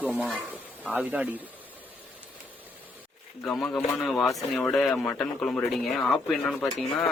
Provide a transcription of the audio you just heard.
ஆவி தான் அடிக்குது. கம கமன்னு வாசனையோட மட்டன் குழம்பு ரெடிங்க. ஆப்பு என்னன்னு பார்த்தீங்கன்னா